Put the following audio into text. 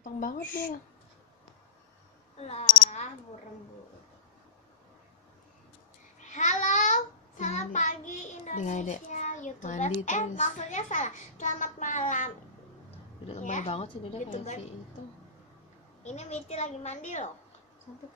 Ganteng banget dia. Lah, burem-burem. Halo, selamat pagi Indonesia, YouTuber. Mandi terus. Maksudnya salah. Selamat malam. Udah lebay banget sih Dede kayak si itu. Ini Miti lagi mandi loh. Cantik.